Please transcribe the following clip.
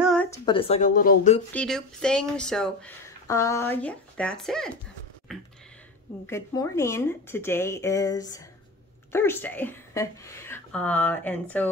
Not, but it's like a little loop-de-doop thing. So yeah, that's it. Good morning. Today is Thursday. And so